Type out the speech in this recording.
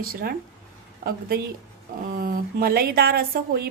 मिश्रण अगदी मलईदार असं होई.